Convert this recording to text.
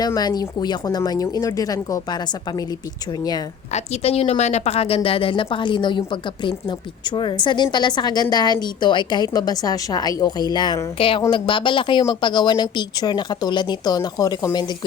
Naman, yung kuya ko naman yung inorderan ko para sa family picture niya. At kita nyo naman, napakaganda dahil napakalinaw yung pagka-print ng picture. Isa din pala sa kagandahan dito ay kahit mabasa siya ay okay lang. Kaya kung nagbabala kayo magpagawa ng picture na katulad nito, nako, recommended ko.